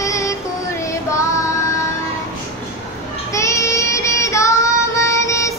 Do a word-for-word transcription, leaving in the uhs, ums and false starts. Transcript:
कुर्बान। तेरे दामन।